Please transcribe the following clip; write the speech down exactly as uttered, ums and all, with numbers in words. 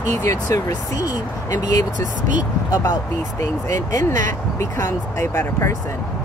Easier to receive and be able to speak about these things. And in that becomes a better person.